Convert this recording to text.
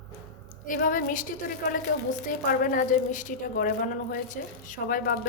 এইভাবে মিষ্টি তৈরি করলে কেউ বুঝতেই পারবে না যে মিষ্টিটা ঘরে বানানো হয়েছে, সবাই ভাববে।